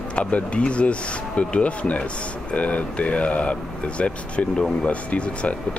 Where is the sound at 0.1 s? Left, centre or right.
Left.